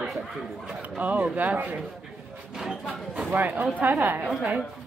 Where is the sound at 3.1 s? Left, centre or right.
Centre.